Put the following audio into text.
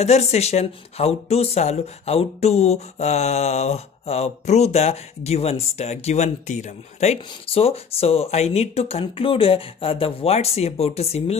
Another session how to solve, how to prove the given theorem, right? So I need to conclude the words about similar.